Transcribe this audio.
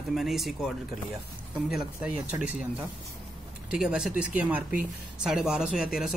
तो मैंने इसी को ऑर्डर कर लिया। तो मुझे लगता है ये अच्छा डिसीजन था, ठीक है। वैसे तो इसकी MRP 1250 या 1300।